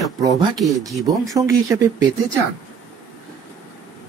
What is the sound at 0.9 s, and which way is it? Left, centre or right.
Speech, centre.